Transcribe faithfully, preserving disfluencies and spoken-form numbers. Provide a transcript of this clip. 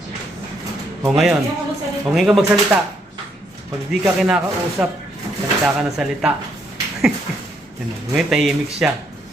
O ngayon, o ngayon ka magsalita. Pag di ka kinakausap, salita ka na salita. Yan, ngayon tahimik siya.